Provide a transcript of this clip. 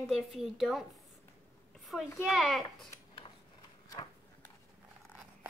And if you don't forget,